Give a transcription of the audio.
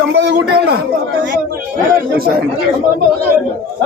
50 കൂട്ടിയണ്ട.